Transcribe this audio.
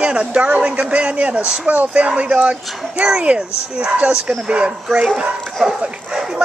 A darling companion, a swell family dog. Here he is. He's just going to be a great dog. He